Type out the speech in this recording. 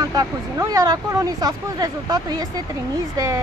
Cantacuzino, iar acolo ni s-a spus rezultatul este trimis de